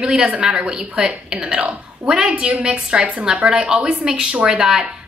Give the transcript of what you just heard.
Really doesn't matter what you put in the middle. When I do mix stripes and leopard, I always make sure that